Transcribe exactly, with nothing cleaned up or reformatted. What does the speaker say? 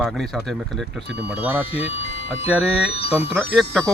માગણી સાથે અમે કલેક્ટરશ્રીને મળવાના છીએ. અત્યારે તંત્ર એક ટકો.